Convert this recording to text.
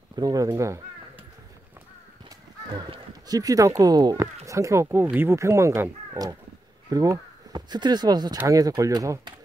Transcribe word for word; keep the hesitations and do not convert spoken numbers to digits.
그런 거라든가, 어, 씹지도 않고 삼켜갖고 위부 팽만감, 어, 그리고 스트레스 받아서 장에서 걸려서.